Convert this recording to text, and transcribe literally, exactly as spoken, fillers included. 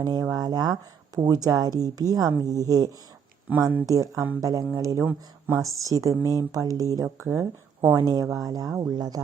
വാല പൂജാരി ഭി ഹം he ഹേ. മന്ദിർ അമ്പലങ്ങളിലും മസ്ജിദ് മേം പള്ളിയിലൊക്കെ ഹോനെ വാല ഉള്ളതാണ്.